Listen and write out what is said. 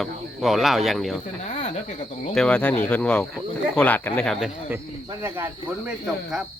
เว้าลาวอย่างเดียว ชนะแล้วแกก็ต้องลง แต่ว่าท่านนี้เพิ่นเว้าโคราชกันนะครับเด้อ บรรยากาศฝนไม่ตกครับ